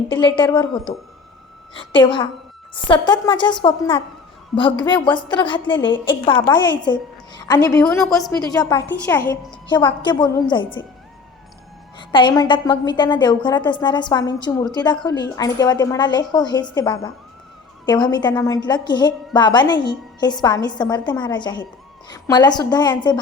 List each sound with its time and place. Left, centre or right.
0.1 s a woman's voice: centre
7.6 s a woman's voice: centre
8.4 s a woman's voice: centre
9.6 s a woman's voice: centre
11.9 s a woman's voice: centre